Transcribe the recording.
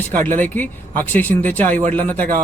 काढलेला आहे की अक्षय शिंदेच्या आईवडिलांना त्या